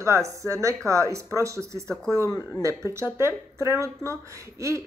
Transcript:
Vas neka iz prošlosti sa kojom ne pričate trenutno i